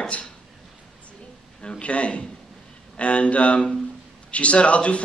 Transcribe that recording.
Okay. And she said, I'll do